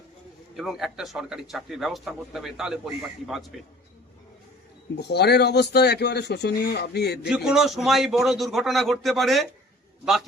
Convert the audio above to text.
এবং একটা সরকারি চাকরির ব্যবস্থা করতে হবে, তাহলে পরিবারটি বাঁচবে। ঘরের অবস্থা একেবারে শোচনীয়। আপনি যে কোনো সময় বড় দুর্ঘটনা ঘটতে পারে। বাকি।